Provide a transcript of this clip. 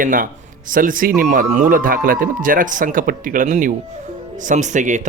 ಸಲ್ಲಿಸಿ ನಿಮ್ಮ ಮೂಲ ದಾಖಲಾತಿ ಮತ್ತು ಜೆರಾಕ್ಸ್ ಅಂಕಪಟ್ಟಿಗಳನ್ನು ನೀವು ಸಂಸ್ಥೆಗೆ.